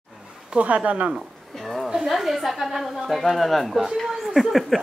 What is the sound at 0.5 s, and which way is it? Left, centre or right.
Speech, right.